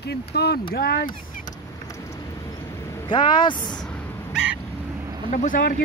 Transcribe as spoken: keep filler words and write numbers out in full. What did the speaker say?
Kinton guys. Gas. Menembus awan.